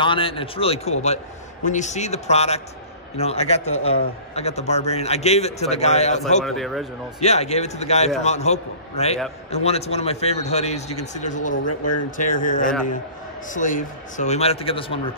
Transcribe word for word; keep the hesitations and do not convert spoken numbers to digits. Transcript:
On it, and it's really cool. But when you see the product, you know, I got the uh, I got the Barbarian. I gave it to the guy out like one of, that's like one of the in Hoquiam. originals. Yeah, I gave it to the guy Yeah. from out in Hoquiam, right? Yep. And one, it's one of my favorite hoodies. You can see there's a little wear and tear here Yeah. on the sleeve, so we might have to get this one replaced.